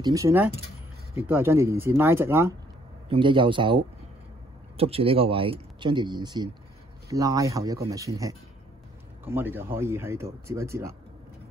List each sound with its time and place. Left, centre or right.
0.0 s speech: centre